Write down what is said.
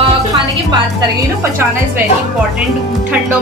खाने के बाद करेंगे। You know, पचाना is very important. ठंडों।